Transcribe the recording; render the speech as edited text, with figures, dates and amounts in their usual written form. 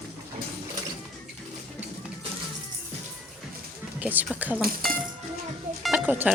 Geç bakalım. Bak o tarafa.